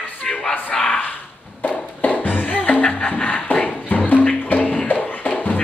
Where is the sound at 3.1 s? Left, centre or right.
Left.